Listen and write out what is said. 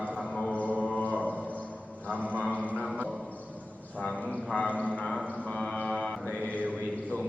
Dhammo, dhammaṃ nama, saṅghaṃ namāmi. Te visuṃ